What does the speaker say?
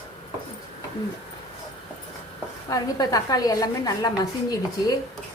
பாருங்கள், இப்போ தக்காளி எல்லாமே நல்லா மசிஞ்சிடுச்சு.